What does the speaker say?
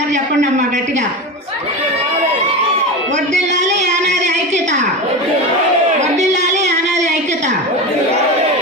చెప్పండి అమ్మా గట్టిగా. వర్ధిల్లాలి యానాది ఐక్యత, వర్ధిల్లాలి యానాది ఐక్యత.